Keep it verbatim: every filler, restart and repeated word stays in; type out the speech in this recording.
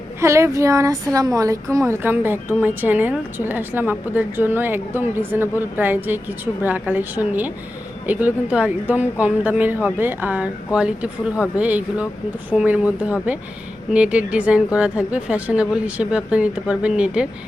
Hello everyone, আসসালামু আলাইকুম, welcome back to my channel. চলে আসলাম আপুদের জন্য একদম রিজনেবল প্রাইজে কিছু ব্রা কালেকশন নিয়ে। এগুলো কিন্তু একদম কম দামের হবে আর কোয়ালিটিফুল হবে। এগুলো কিন্তু ফোমের মধ্যে হবে, নেটের ডিজাইন করা থাকবে, ফ্যাশনেবল হিসেবে আপনি নিতে পারবেন নেটের।